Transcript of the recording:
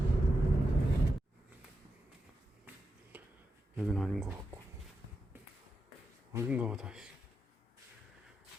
여긴 아닌 것 같고. 여긴가 보다.